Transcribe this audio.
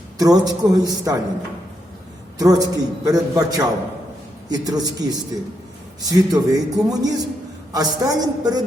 Троцького і Сталіна. Троцький передбачав, і троцькісти, світовий комунізм, а Сталін